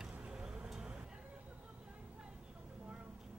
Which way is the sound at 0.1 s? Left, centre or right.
Right.